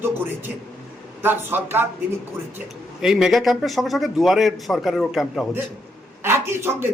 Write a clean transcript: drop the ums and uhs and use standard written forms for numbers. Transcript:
করেছেন, তার সরকার তিনি করেছেন। এই মেগা ক্যাম্পের সঙ্গে সঙ্গে দুয়ারের সরকারেরও ক্যাম্পটা হচ্ছে একই সঙ্গে।